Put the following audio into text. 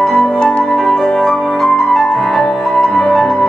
(no speech)